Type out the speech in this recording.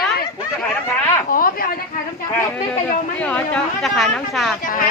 ผมจะขายน้ำชา อ๋อพี่ออยจะขายน้ำชาแม่จะยอมไหม พี่อ๋อจะขายน้ำชา จะขาย